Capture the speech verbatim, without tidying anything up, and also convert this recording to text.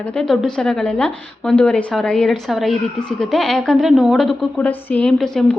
ಆಗುತ್ತೆ. ದೊಡ್ಡ ಸರಗಳೆಲ್ಲ ಒಂದೂವರೆ ಸಾವಿರ, ಎರಡು ಸಾವಿರ ಈ ರೀತಿ ಸಿಗುತ್ತೆ. ಯಾಕಂದರೆ ನೋಡೋದಕ್ಕೂ ಕೂಡ same to same.